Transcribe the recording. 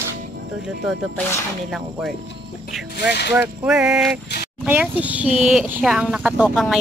Todo-todo pa yung kanilang work. Work, work, work. Ayan si Shi. Siya ang nakatoka ngayon.